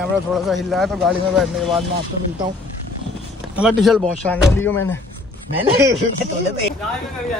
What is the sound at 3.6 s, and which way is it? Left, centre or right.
Speech, centre.